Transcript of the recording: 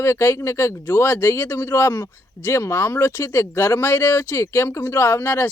હવે કંઈક ને કંઈક જોવા જઈએ તો મિત્રો, આ જે મામલો છે તે ગરમાઈ રહ્યો છે, કેમ કે મિત્રો, આવનારા